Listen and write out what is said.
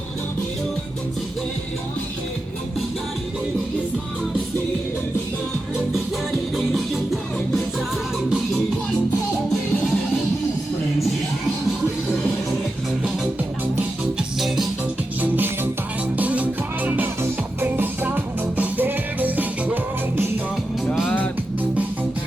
Yan.